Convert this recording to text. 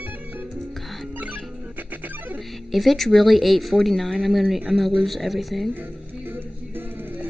God dang. If it's really 8:49, I'm gonna lose everything.